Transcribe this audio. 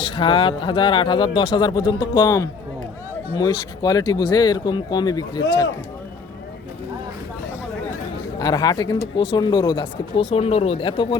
7,000, 8,000, 10,000 পর্যন্ত কম। মহিষ কোয়ালিটি বুঝে এরকম কমে বিক্রি হচ্ছে আর কি। আর হাটে কিন্তু প্রচণ্ড রোদ আজকে, প্রচণ্ড রোদ এত।